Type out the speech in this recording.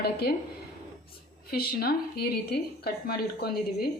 ಮಾಡೋಕ್ಕೆ ಫಿಶ್ನ ಈ ರೀತಿ ಕಟ್ ಮಾಡಿ ಇಟ್ಕೊಂಡಿದ್ದೀವಿ.